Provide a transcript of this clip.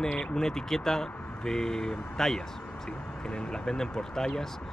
Una etiqueta de tallas, ¿sí? Las venden por tallas.